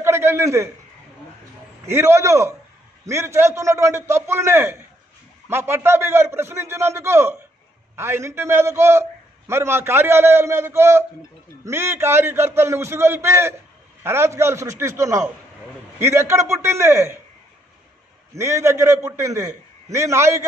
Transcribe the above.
ఎక్కడికి వెళ్ళింది? ఈరోజు మీరు చేస్తున్నటువంటి తప్పుల్ని మా పట్టాభి గారు ప్రశ్నించినందుకు ఆయన ఇంటి మీదకు, మరి మా కార్యాలయాల మీదకు మీ కార్యకర్తలను ఉసిగొల్పి అరాచకాలు సృష్టిస్తున్నావు. ఇది ఎక్కడ పుట్టింది? నీ దగ్గరే పుట్టింది. నీ నాయకు.